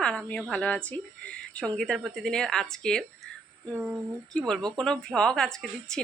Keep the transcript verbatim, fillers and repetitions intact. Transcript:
আর আমিও ভালো আছি। সঙ্গীতার প্রতিদিনের আজকের কি বলবো, কোনো ভ্লগ আজকে দিচ্ছি।